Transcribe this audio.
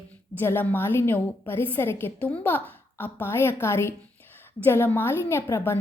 ಜಲಮಾಲಿನ್ಯವು ಪರಿಸರಕ್ಕೆ ತುಂಬ ಅಪಾಯಕಾರಿ. ಜಲಮಾಲಿನ್ಯ ಪ್ರಬಂಧ.